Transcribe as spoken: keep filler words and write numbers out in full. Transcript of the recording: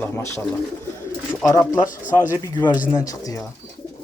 Maşallah. Şu Araplar sadece bir güvercinden çıktı ya.